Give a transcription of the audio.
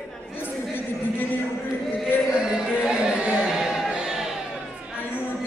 This will be the beginning. You will do it again and again and again. And you will be